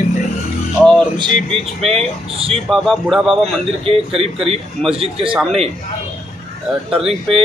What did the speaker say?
और उसी बीच में शिव बाबा बूढ़ा बाबा मंदिर के करीब करीब मस्जिद के सामने टर्निंग पे।